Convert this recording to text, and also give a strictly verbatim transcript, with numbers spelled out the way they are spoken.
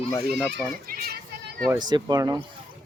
બીમારીઓના પણ હોય છે, પણ.